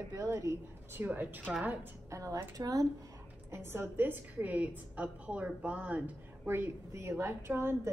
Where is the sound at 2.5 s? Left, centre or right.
Right.